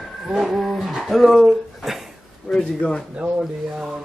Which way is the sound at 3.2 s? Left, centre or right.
Centre.